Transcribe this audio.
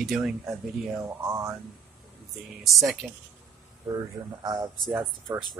Doing a video on the second version of, see, that's the first